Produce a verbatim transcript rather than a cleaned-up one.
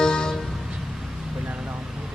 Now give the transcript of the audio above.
Banana na ako.